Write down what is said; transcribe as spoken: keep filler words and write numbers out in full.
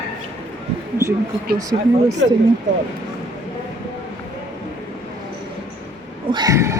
Жінка просить милостиню. Ой.